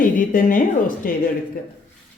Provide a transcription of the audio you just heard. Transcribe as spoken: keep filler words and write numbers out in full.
രീതിയിൽ തന്നെ റോസ്റ്റ് ചെയ്തെടുക്കുക.